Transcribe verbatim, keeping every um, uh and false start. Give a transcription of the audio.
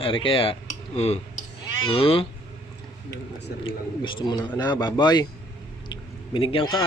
Ari kaya. Mm. Mm. Gusto mo ng ano, baboy? Binigyan ka.